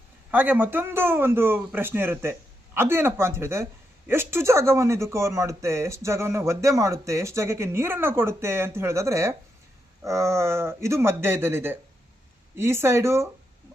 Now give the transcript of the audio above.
ಹಾಗೆ ಮತ್ತೊಂದು ಒಂದು ಪ್ರಶ್ನೆ ಇರುತ್ತೆ. ಅದು ಏನಪ್ಪ ಅಂತ ಹೇಳಿದ್ರೆ, ಎಷ್ಟು ಜಾಗವನ್ನು ಇದು ಕವರ್ ಮಾಡುತ್ತೆ, ಎಷ್ಟು ಜಾಗವನ್ನು ಒದ್ದೆ ಮಾಡುತ್ತೆ, ಎಷ್ಟು ಜಾಗಕ್ಕೆ ನೀರನ್ನು ಕೊಡುತ್ತೆ ಅಂತ ಹೇಳೋದಾದ್ರೆ, ಇದು ಮಧ್ಯದಲ್ಲಿದೆ. ಈ ಸೈಡು.